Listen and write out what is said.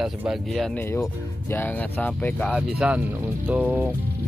Sebagian nih, yuk jangan sampai kehabisan untuk.